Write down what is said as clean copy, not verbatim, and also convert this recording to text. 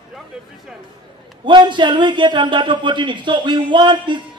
When shall we get on that opportunity? So we want this.